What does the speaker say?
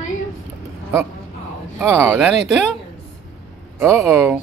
Oh, that ain't them? Uh-oh.